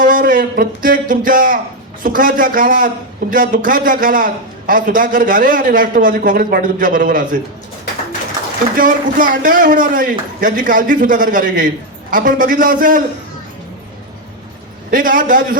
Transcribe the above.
प्रत्येक तुमच्या सुखाच्या काळात, तुमच्या दुःखाच्या काळात हा सुधाकर घारे आणि राष्ट्रवादी काँग्रेस पार्टी तुमच्या बरोबर असेल. तुमच्यावर कुठला अन्याय होणार नाही याची काळजी सुधाकर घारे घेईल. आपण बघितलं असेल, एक 8-10 दिवसात.